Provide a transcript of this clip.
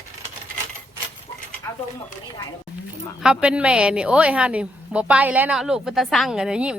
เอาตรงมาตัวนี้ถ่ายแล้ว เฮาเป็นแม่นี่โอ้ยเฮานี่บ่ไปแล้วเนาะลูกเป็นตาสั่งกันนะยิ้ม